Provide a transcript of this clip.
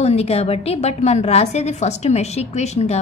ఉంది కాబట్టి, బట్ మనం రాసేది first mesh equation.